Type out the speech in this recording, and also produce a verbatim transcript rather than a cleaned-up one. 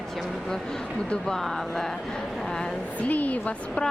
Будували зліва, справа.